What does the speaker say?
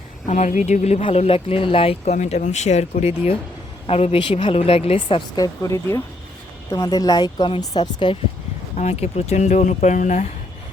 আমার ভিডিওগুলি ভালো লাগলে লাইক, কমেন্ট এবং শেয়ার করে দিও। আরও বেশি ভালো লাগলে সাবস্ক্রাইব করে দিও। তোমাদের like, comment, subscribe আমাকে প্রচণ্ড অনুপ্রেরণা।